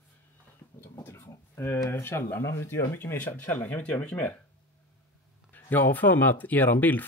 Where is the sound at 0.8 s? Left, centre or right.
Left.